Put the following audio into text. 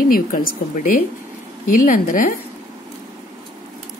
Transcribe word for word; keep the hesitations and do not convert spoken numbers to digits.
ನೀವು ಕಲಿಸ್ಕೊಂಬಿಡಿ, ಇಲ್ಲಂದ್ರೆ.